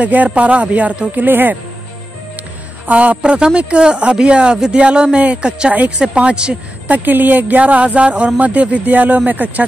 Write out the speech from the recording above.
गैर पारा अभ्यर्थियों के लिए है। प्राथमिक विद्यालयों में कक्षा 1 से 5 तक के लिए 11,000 और मध्य विद्यालयों में कक्षा